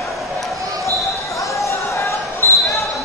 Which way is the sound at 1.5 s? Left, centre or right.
Left.